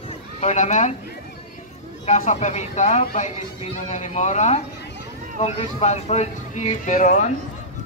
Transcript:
Tournament, Casa Pamita by SP Nonoy Mora, Congressman Fergie Beron,